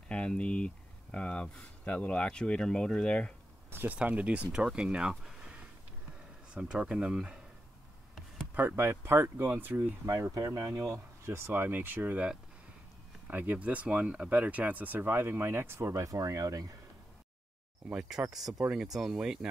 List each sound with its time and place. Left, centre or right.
0.1 s speech: centre
3.7 s speech: right
5.1 s a sound: centre
6.5 s speech: centre
8.5 s speech: right
10.0 s speech: right
17.8 s speech: centre